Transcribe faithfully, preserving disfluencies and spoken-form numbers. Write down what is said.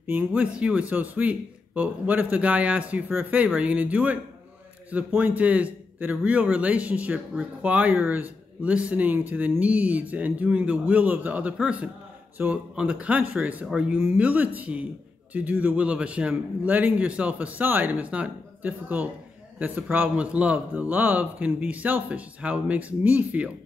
Being with you, it's so sweet. But what if the guy asks you for a favor? Are you going to do it? So the point is that a real relationship requires listening to the needs and doing the will of the other person. So on the contrary, it's our humility to do the will of Hashem, letting yourself aside. And it's not difficult. That's the problem with love. The love can be selfish. It's how it makes me feel.